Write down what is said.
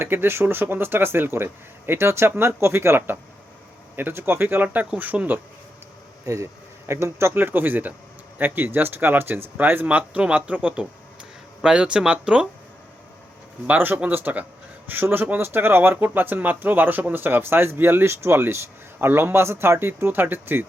মার্কেটে 1650 টাকা সেল করে। এটা হচ্ছে আপনার কফি কালারটা, এটা হচ্ছে কফি কালারটা খুব সুন্দর। এই যে একদম চকলেট কফি যেটা, একই, just colour change. Price মাত্র মাত্র কত? প্রাইস হচ্ছে মাত্র 1250 টাকা। 1650 টাকার ওভারকোট পাচ্ছেন মাত্র 1250 টাকা। সাইজ 42-44, আর লম্বা আছে 32-33।